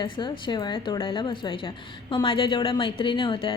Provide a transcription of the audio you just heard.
असं शेवाळ्या तोडायला बसवायच्या. मग माझ्या जेवढ्या मैत्रिणी होत्या.